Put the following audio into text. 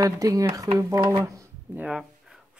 Dingen, geurballen. Ja.